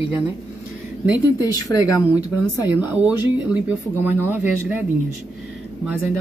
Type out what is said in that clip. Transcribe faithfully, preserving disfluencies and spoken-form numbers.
Né? Nem tentei esfregar muito pra não sair. Hoje eu limpei o fogão, mas não lavei as gradinhas. Mas ainda